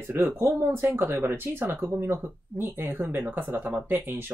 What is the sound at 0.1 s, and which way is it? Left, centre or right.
Speech, right.